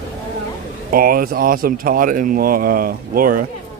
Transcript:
Oh, that's awesome. Todd and Laura.